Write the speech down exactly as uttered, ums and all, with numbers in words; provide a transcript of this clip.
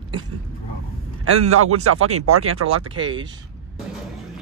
And then the dog wouldn't stop fucking barking after I locked the cage.